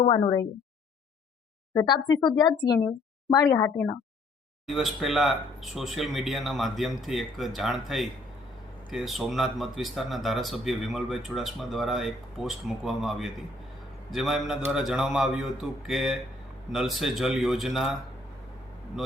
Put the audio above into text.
જોવાનું રહ્યું. પ્રતાપ સિસોદિયા, જી ન્યૂઝ, માળિયાહાટીના. દિવસ પહેલાં સોશિયલ મીડિયાના માધ્યમથી એક જાણ થઈ કે સોમનાથ મત વિસ્તારના ધારાસભ્ય વિમલભાઈ ચુડાસમા દ્વારા એક પોસ્ટ મૂકવામાં આવી હતી, જેમાં એમના દ્વારા જણાવવામાં આવ્યું હતું કે નલ સે જલ યોજનાનો